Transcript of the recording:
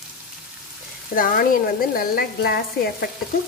இது ஆனியன் வந்து நல்லா கிளாஸ் எஃபெக்ட்டுக்கு.